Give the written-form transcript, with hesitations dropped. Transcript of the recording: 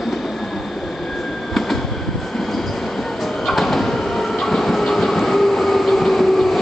(no speech)